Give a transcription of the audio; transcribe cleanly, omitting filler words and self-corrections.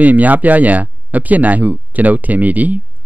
များပြားရန်မဖြစ်နိုင်ဟုကျွန်ုပ်ထင်မိသည်။